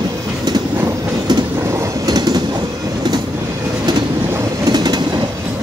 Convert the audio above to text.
(no speech)